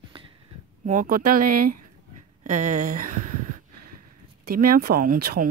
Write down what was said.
我覺得呢，點樣防蟲？